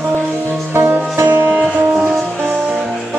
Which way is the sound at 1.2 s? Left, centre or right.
Right.